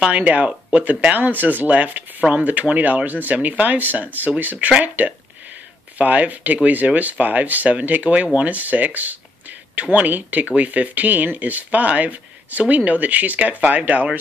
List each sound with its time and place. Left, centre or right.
0.1 s speech: right